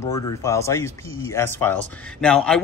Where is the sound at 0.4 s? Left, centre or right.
Centre.